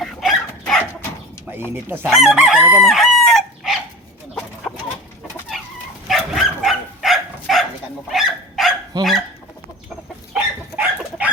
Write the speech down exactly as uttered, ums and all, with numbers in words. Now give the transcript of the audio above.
Mainit na, summer na talaga, no? Ito, napamagod. Balikan mo pa. Mhm.